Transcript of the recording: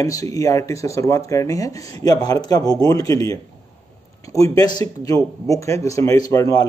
NCERT से शुरुआत करनी है, या भारत का भूगोल के लिए कोई बेसिक जो बुक है जैसे महेश वर्णवाल